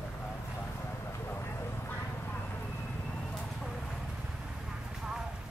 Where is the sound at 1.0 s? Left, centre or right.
Left.